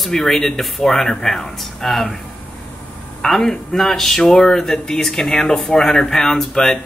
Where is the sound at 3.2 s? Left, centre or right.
Centre.